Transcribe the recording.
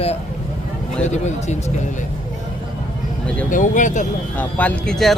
मध्ये मध्ये चेंज केलेलं आहे. म्हणजे ते उघडतात ना. हा, पालखीच्या.